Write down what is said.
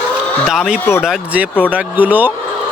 দামি প্রোডাক্ট, যে প্রোডাক্টগুলো।